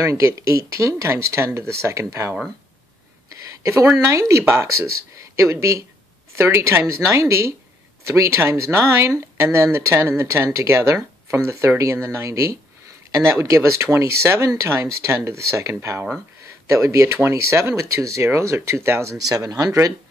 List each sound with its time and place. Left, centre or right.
0.0 s speech: right
3.9 s speech: right
19.1 s speech: right